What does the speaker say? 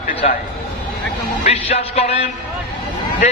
চাই। বিশ্বাস করেন।